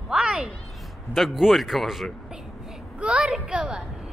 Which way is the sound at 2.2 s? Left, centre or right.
Centre.